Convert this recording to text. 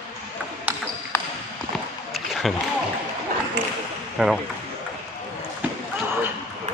No. No.